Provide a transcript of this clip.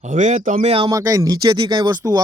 હવે તમે આમાં કાંઈ નીચેથી કાંઈ વસ્તુ.